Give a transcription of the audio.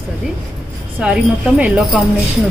వస్తుంది. సారీ మొత్తం yellow combination.